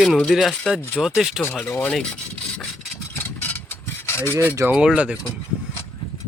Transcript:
নদীর রাস্তা যথেষ্ট ভালো, অনেক। এই যে জঙ্গলটা দেখুন।